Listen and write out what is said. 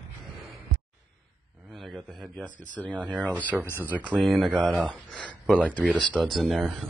All right, I got the head gasket sitting on here. All the surfaces are clean. I got put like 3 of the studs in there.